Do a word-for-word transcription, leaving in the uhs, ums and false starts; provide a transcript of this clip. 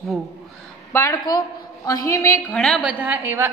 બાળકો, અહીં મેં ઘણા બધા એવા